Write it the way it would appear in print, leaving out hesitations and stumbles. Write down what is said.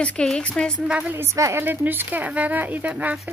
Skal I ikke smage sådan en vaffelis? Jeg er lidt nysgerrig, hvad der er i den vaffel.